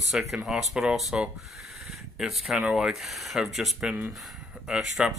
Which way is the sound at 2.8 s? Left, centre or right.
Centre.